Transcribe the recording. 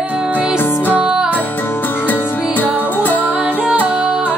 Very smart, 'cause we are one heart.